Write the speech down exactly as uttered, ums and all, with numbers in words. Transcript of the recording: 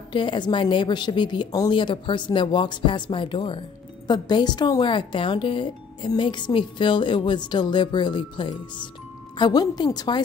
It as my neighbor should be the only other person that walks past my door. But based on where I found it, it makes me feel it was deliberately placed. I wouldn't think twice.